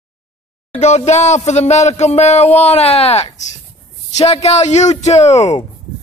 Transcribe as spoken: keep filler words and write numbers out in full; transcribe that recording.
Go down for the Medical Marijuana Act. Check out YouTube.